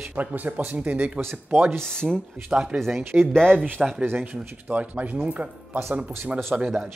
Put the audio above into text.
Para que você possa entender que você pode sim estar presente e deve estar presente no TikTok, mas nunca passando por cima da sua verdade.